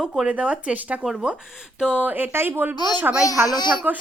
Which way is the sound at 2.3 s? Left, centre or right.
Right.